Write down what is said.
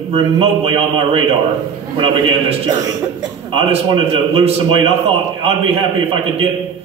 Remotely on my radar when I began this journey. I just wanted to lose some weight. I thought I'd be happy if I could get